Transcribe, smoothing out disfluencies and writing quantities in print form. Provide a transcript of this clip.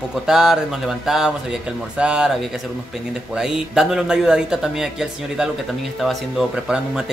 Poco tarde, nos levantamos, había que almorzar, había que hacer unos pendientes por ahí, dándole una ayudadita también aquí al señor Hidalgo, que también estaba preparando un material.